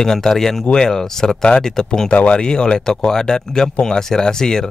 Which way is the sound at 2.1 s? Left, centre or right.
Left.